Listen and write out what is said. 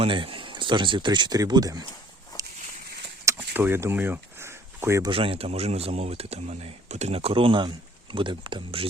Мене саджанців 3-4 буде, то я думаю, в кого є бажання там ожину замовити, там мене потрійна корона, буде там.